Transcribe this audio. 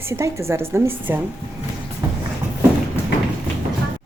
Сідайте зараз на місця.